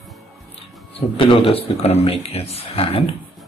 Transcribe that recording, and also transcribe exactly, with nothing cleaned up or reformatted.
So below this we're gonna make his hand.